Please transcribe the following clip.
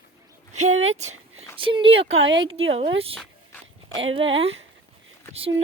Evet. Şimdi yukarıya gidiyoruz. Eve. Şimdi.